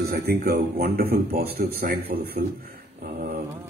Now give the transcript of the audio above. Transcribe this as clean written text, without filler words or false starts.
I think a wonderful positive sign for the film.